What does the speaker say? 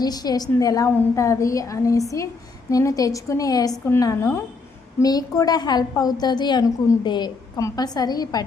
చేసింది ఎలా ఉంటుంది అనేసి నేను తెచ్చుకుని వేసుకున్నాను. మీకు కూడా హెల్ప్ అవుతుంది అనుకుంటే కంపల్సరీ.